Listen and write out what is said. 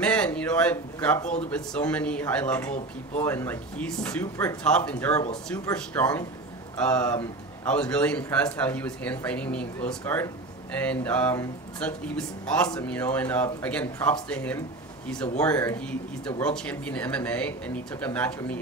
Man, you know, I've grappled with so many high-level people, and like he's super tough and durable, super strong. I was really impressed how he was hand fighting me in close guard, and he was awesome, you know. And again, props to him. He's a warrior. He's the world champion in MMA, and he took a match with me.